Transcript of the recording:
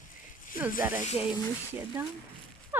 Ну, зараз я йому ще дам.